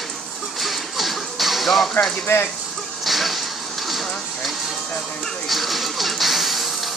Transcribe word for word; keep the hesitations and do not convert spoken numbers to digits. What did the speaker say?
Dog crap, get back. Oh, that's strange. Just sat there and kill you.